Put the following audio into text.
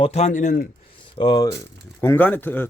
못한 이런 공간에